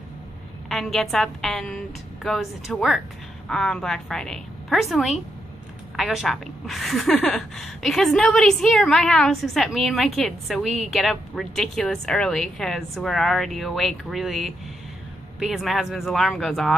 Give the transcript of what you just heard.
And gets up and goes to work on Black Friday. Personally, I go shopping because nobody's here in my house except me and my kids. So we get up ridiculous early because we're already awake, really, because my husband's alarm goes off.